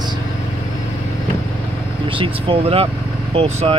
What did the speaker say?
Your seat's folded up, both sides.